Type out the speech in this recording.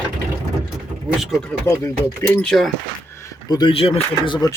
Łyżko krokodyl do odpięcia. Podejdziemy sobie, zobaczymy.